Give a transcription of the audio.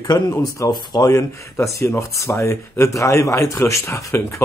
Können uns darauf freuen, dass hier noch drei weitere Staffeln kommen.